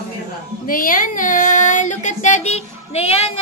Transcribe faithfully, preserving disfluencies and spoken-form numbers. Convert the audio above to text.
Diana, look at Daddy. Diana.